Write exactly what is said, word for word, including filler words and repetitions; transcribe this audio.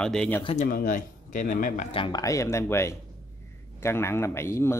Nội địa Nhật hết nha mọi người. Cây này mấy bạn càng bãi em đem về. Cân nặng là bảy mươi.